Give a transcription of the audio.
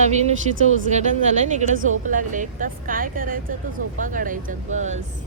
नवीन उशीचं उद्घाटन झालंय आणि इकडे झोप लागले. एक तास काय करायचं तर झोपा काढायच्यात बस.